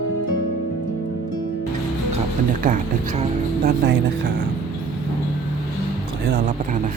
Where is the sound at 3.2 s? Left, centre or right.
Right.